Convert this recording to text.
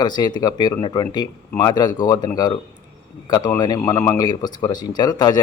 రచయితగా పేరున్నటువంటి మాదిరాజు గోవర్ధన్ గారు గతంలోనే మన మంగళగిరి పుస్తకం రచించారు. తాజా.